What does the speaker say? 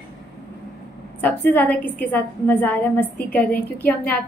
सबसे ज़्यादा किसके साथ मज़ा आ रहा है, मस्ती कर रहे हैं? क्योंकि हमने।